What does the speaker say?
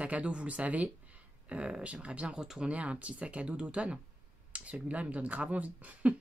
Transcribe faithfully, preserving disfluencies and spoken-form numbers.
Sac à dos, vous le savez. Euh, j'aimerais bien retourner à un petit sac à dos d'automne. Celui-là, il me donne grave envie.